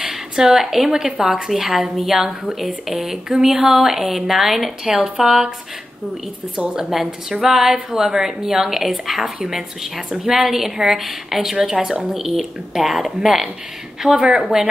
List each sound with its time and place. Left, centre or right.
0.5 s speech: centre
0.9 s a woman's voice: centre
4.8 s a woman's voice: centre
6.5 s a woman's voice: centre
14.0 s a woman's voice: right
14.5 s a woman's voice: centre